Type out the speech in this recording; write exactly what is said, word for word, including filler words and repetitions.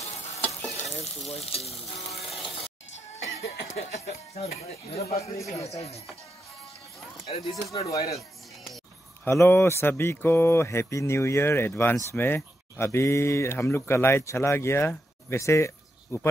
I have to wash the. Sir, मेरे पास नहीं भी होता ही नहीं। अरे, this is not viral. Hello सभी को happy new year advance में। अभी हम लोग का लाइट चला गया वैसे। ऊपर।